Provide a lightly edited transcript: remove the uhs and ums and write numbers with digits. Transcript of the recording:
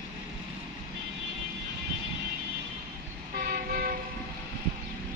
(no speech)